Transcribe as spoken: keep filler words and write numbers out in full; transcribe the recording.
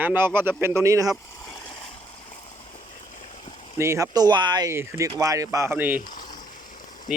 งานเราก็จะเป็นตรงนี้นะครับ นี่ครับตัว Y เรียก Y หรือเปล่าครับนี่